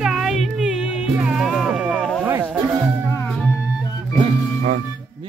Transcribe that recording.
हाँ।